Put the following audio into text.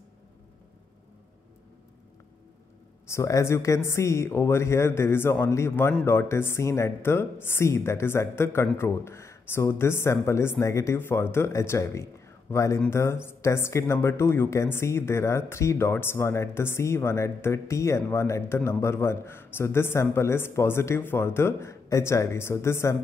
So as you can see over here, there is only one dot is seen at the C, that is at the control. So this sample is negative for the HIV. While in the test kit number 2, you can see there are three dots, one at the C, one at the T and one at the number 1. So this sample is positive for the HIV. So this sample